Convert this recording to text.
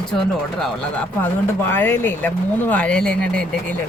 ചോറിന്റെ ഓർഡറാണ് ഉള്ളത്. അപ്പോൾ അതുകൊണ്ട് വാഴയിലയില്ല, 3 വാഴയില എങ്ങാണ്ട് എന്റെ കയ്യിലുള്ളൂ.